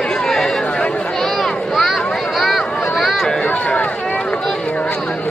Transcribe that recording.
Okay.